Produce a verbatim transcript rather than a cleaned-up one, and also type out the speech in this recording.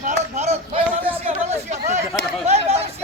Bharat Bharat ভাই, Malaysia Malaysia ভাই ভাই।